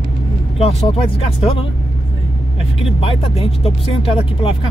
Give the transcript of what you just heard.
Porque o asfalto vai desgastando, né? Sim. Aí fica aquele baita dente. Então pra você entrar daqui pra lá fica